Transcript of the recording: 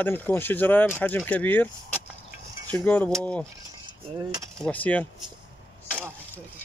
تكون شجرة بحجم كبير. شو تقول أبو حسين؟ صح.